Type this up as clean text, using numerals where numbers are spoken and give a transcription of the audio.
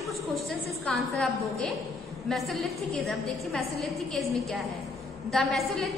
कुछ क्वेश्चन इसका आंसर आप दोगे। मेसोलिथिक एज, अब देखिए मेसोलिथिक एज में क्या है। The Mesolithic